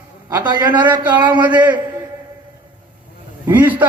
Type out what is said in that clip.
आता येणाऱ्या काळामध्ये 20.